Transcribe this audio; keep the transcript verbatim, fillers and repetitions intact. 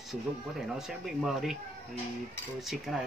Sử dụng có thể nó sẽ bị mờ đi, thì tôi xịt cái này.